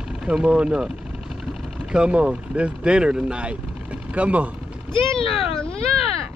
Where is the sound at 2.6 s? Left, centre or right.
Right.